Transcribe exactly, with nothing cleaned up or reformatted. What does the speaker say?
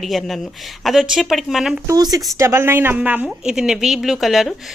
అడిగారు నన్ను. అది వచ్చేప్పటికి మనం two six double nine అమ్మాము. ఇది navy blue colour.